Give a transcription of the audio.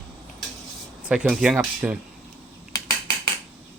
ใส่เครื่องเคียงครับ